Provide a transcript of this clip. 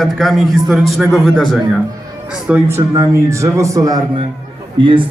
Świadkami historycznego wydarzenia. Stoi przed nami drzewo solarne i jest